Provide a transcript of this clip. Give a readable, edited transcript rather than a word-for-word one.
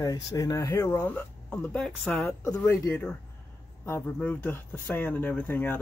Okay, so now here we're on the back side of the radiator. I've removed the fan and everything out.